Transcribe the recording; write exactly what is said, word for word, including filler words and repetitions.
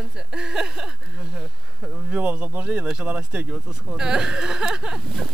Ввела в заблуждение, начала растягиваться сходу.